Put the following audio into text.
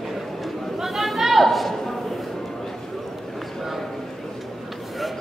Come on, go!